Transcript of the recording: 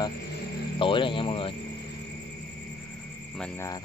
Tuổi rồi nha mọi người. Mình.